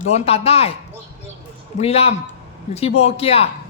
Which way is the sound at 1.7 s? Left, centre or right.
Left.